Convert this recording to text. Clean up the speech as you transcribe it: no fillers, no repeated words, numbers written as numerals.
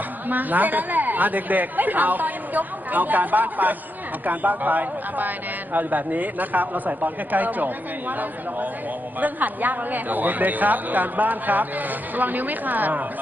มา นะ แค่นั้นแหละ อ่ะเด็กๆ เอาการบ้านไป เอาการบ้านไป เอาไปแนน เอาแบบนี้นะครับ เราใส่ตอนใกล้ๆจบ เรื่องหั่นยากแล้วไง เด็กๆครับ การบ้านครับ ระวังนิ้วไม่ขาด อ่า